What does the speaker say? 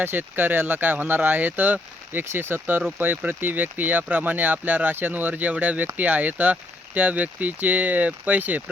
शेतकऱ्याला काय होणार आहेत, 170 रुपये प्रति व्यक्ती याप्रमाणे आपल्या राशनवर जेवढ्या व्यक्ती आहेत त्या व्यक्तीचे पैसे.